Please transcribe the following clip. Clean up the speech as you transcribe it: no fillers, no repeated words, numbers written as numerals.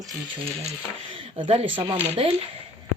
Засвічує навіть. Далі сама модель.